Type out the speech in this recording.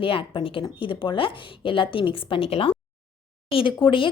Add பண்ணிக்கணும். இது போல் எல்லாத்தையும் மிக்ஸ் பண்ணிக்கலாம். இது கூடயே.